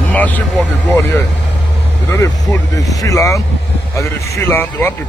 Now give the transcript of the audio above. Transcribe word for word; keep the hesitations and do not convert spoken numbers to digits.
Massive work dey go on here. They don't they full, they fill am, and they fill am, they want to.